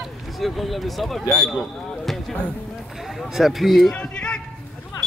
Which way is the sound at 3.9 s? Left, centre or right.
Left.